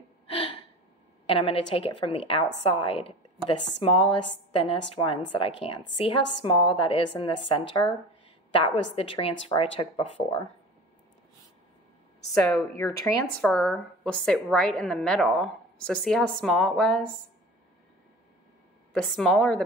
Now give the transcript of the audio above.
And I'm going to take it from the outside, the smallest, thinnest ones that I can. See how small that is in the center? That was the transfer I took before. So your transfer will sit right in the middle. So see how small it was? The smaller the